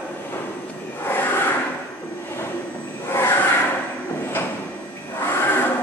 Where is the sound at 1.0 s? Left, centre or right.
Left.